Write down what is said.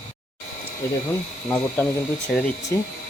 এই দেখুন মাগুরটা আমি কিন্তু ছেড়ে দিচ্ছি।